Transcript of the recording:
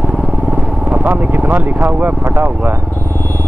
पता नहीं कितना लिखा हुआ है, फटा हुआ है।